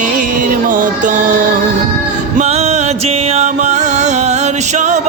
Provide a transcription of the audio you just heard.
মতো মাঝে আমার সব।